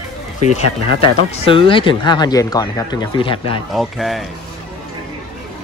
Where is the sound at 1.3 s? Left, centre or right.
Left.